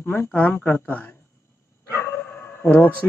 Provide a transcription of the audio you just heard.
में काम करता है। और।